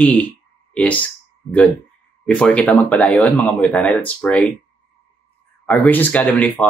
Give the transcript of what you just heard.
He is good. Before kita magpadayon, mangamuyo ta anay, let's pray. Our gracious God, Heavenly Father,